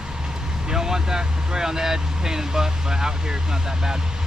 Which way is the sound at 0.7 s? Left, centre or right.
Centre.